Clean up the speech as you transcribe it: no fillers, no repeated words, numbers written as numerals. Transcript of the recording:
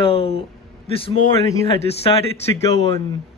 So this morning I decided to go on